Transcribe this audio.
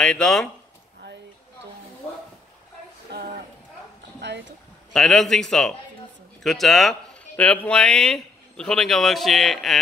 I don't. I don't. I don't think so. Good job. Do you play the Coding Galaxy?